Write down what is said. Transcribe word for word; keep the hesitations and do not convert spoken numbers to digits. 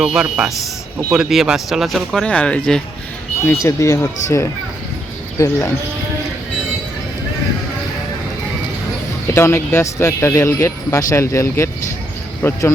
Overpass, উপরে দিয়ে বাস চলাচল করে, আর এই যে নিচে দিয়ে হচ্ছে রেল লাইন। এটা অনেক ব্যস্ত একটা rail gate, Basail rail gate, প্রচণ্ড।